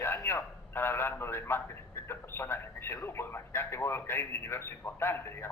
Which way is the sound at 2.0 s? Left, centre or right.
Left.